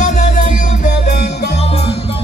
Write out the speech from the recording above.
Dead and you dead and gone.